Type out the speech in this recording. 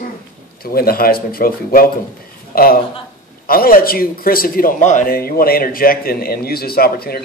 To win the Heisman Trophy. Welcome. I'm going to let you, Chris, if you don't mind, and you want to interject and use this opportunity.